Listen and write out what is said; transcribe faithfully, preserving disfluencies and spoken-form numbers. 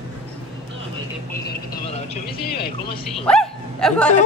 Não, mas depois, na hora que eu tava lá, eu te avisei, velho. Como assim? Ué? Eu Então...